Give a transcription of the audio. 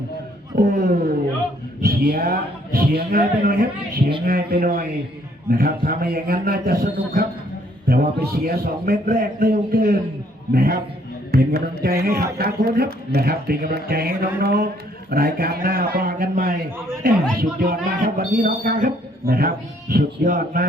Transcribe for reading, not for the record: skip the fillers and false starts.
โอ้ เสียง่ายไปหน่อยครับ เสียง่ายไปหน่อยนะครับถ้าไม่อย่างนั้นน่าจะสนุกครับ แต่ว่าไปเสีย2 เม็ดแรกเร็วเกินนะครับ เป็นกำลังใจให้ครับตาโกนครับนะครับ เป็นกำลังใจให้น้องๆ รายการหน้าว่ากันใหม่แหม่สุดยอดมากครับวันนี้น้องกาครับนะครับ สุดยอดมาก